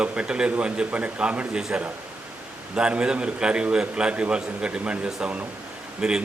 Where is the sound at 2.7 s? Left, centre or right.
Centre.